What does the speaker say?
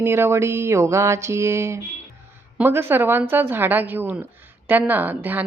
निरवडी योगाचिये. मग सर्वांचा झाडा घेऊन त्यांना ध्यान.